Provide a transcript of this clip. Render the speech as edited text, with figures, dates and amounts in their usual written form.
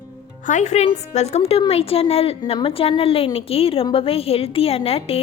Hi friends, welcome to my channel. நம்ம சேனலில் இன்றைக்கி ரொம்பவே ஹெல்த்தியான